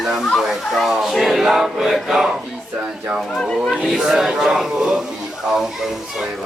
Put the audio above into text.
လမ်းပွဲကောင်း ရွှင်လန်းဖွယ်ကောင်း ဤစံကျောင်းကို ဤစံကျောင်းကို ပြီးအောင်သုံးစွဲပ